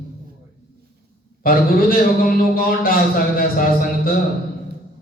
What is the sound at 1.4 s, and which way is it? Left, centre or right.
A man's voice, left.